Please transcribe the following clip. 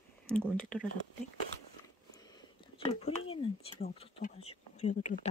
이거 언제 떨어졌대? 솔직히 프리기는 집에 없었어가지고 그리고 또.